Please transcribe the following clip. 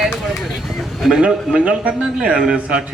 നിങ്ങൾ തന്നെയല്ലേ അതിന് സാക്ഷി.